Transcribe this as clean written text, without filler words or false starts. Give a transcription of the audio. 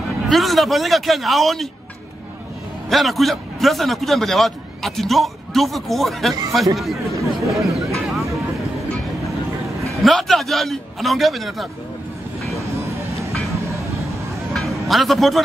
Vitu zinafanyika Kenya haoni. Yeye anakuja, pesa inakuja mbele ya watu ati ndo ndovu kuue 5 million. Na hata ajali anaongea venye anataka. Anasupportiwa.